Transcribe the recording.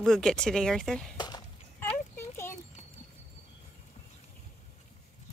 We'll get today, Arthur. I was thinking.